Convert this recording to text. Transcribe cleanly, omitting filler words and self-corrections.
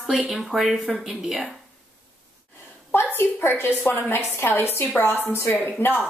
Imported from India. Once you've purchased one of Mexicali's super awesome ceramic